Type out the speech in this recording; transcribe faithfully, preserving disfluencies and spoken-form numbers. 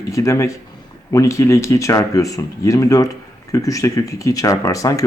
iki demek. on iki ile ikiyi çarpıyorsun, yirmi dört. Kök üç ile kök ikiyi çarparsan kök